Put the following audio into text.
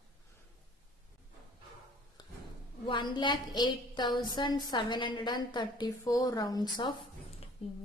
1,08,734 rounds of.